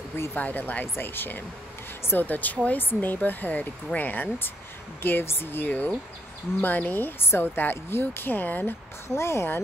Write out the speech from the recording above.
Revitalization. So the Choice Neighborhood Grant gives you money so that you can plan.